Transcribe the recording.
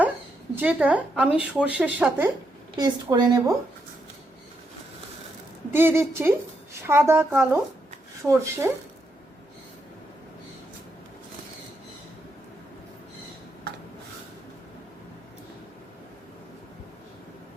যেটা আমি সর্ষের সাথে পেস্ট করে নেব। দিয়ে দিচ্ছি সাদা কালো সর্ষে।